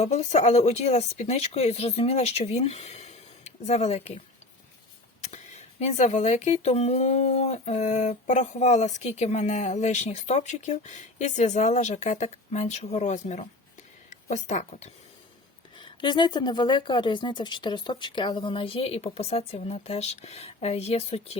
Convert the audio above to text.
Подобалося, але оділа спідничкою і зрозуміла, що він завеликий. Він завеликий, тому порахувала, скільки в мене лишніх стовпчиків, і зв'язала жакетик меншого розміру. Ось так от. Різниця невелика, різниця в 4 стовпчики, але вона є, і по посадці вона теж є суттєва.